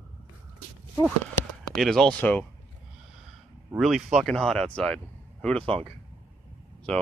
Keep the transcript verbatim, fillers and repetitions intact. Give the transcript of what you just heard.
Whew. It is also really fucking hot outside. Who'da thunk?